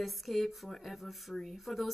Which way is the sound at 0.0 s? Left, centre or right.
Centre.